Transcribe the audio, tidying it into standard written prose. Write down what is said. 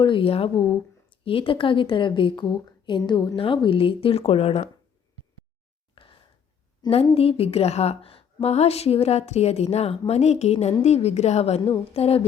ಯಾವುವು, ಏತಕ್ಕಾಗಿ ತರಬೇಕು ಎಂದು ನಾವು ಇಲ್ಲಿ ತಿಳ್ಕೊಳ್ಳೋಣ. ನಂದಿ ವಿಗ್ರಹ. ಮಹಾಶಿವರಾತ್ರಿಯ ದಿನ ಮನೆಗೆ ನಂದಿ ವಿಗ್ರಹವನ್ನು ತರಬೇಕು.